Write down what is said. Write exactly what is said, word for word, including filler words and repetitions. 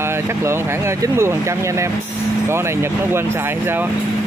Chất lượng khoảng chín mươi phần trăm nha anh em. Con này Nhật nó quên xài hay sao.